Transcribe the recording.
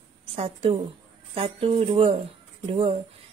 1, 1, 2, 2.